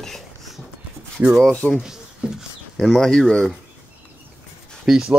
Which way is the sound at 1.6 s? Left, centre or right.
Left.